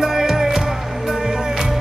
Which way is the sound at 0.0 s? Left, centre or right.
Centre.